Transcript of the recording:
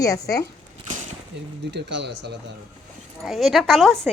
কি আছে? এর দুইটার কালার আছে আলাদা আরো। এটার কালো আছে।